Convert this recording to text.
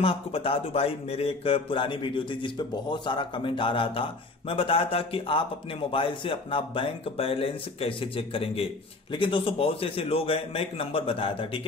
मैं आपको बता दूं भाई, मेरे एक पुरानी वीडियो थी जिसपे बहुत सारा कमेंट आ रहा था। मैं बताया था कि आप अपने मोबाइल से अपना बैंक बैलेंस कैसे चेक करेंगे, लेकिन दोस्तों बहुत से ऐसे लोग हैं, मैं एक नंबर बताया था, ठीक है।